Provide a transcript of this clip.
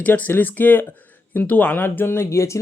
Richard সেলিসকে কিন্তু আনার জন্য গিয়েছিলেন।